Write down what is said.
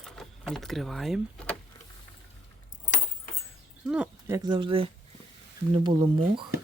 Відкриваємо. Ну, як завжди, щоб не було мух.